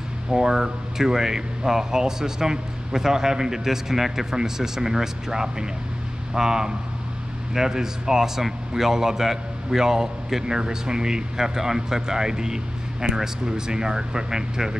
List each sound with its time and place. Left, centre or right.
0.3 s a man's voice: centre